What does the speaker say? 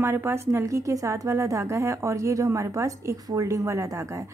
हमारे पास नलकी के साथ वाला धागा है और ये जो हमारे पास एक फोल्डिंग वाला धागा है।